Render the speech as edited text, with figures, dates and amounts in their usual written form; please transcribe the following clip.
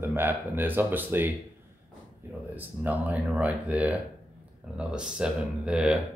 The map, and there's obviously, you know, there's 9 right there and another 7 there.